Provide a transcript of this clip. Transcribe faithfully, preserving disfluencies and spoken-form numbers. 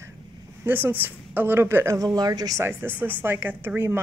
This one's a little bit of a larger size. This looks like a three month.